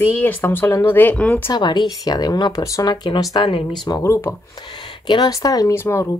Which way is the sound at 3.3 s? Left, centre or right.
Left.